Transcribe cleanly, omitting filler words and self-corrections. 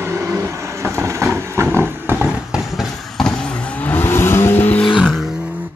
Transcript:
(no speech)